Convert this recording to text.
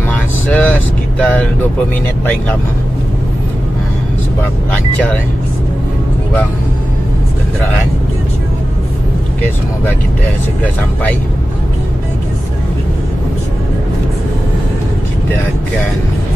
Masa sekitar 20 minit paling lama, sebab lancar, kurang kenderaan. Okey, semoga kita segera sampai. Kita akan